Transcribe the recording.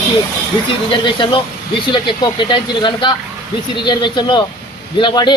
BC రిజర్వేషన్లో బీసీలకు ఎక్కువ కేటాయించారు కనుక బీసీ రిజర్వేషన్లో నిలబడి.